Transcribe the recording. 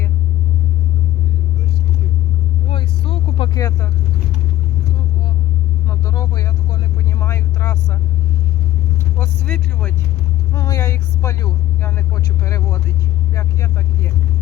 Бачиш, скільки. Ой, сок у пакетах. Ого, на дорогу я такого не розумію, траса. Освітлювати. Ну, я їх спалю, я не хочу переводити. Як є, так є.